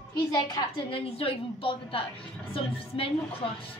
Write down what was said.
He's their captain and he's not even bothered that some of his men were crushed.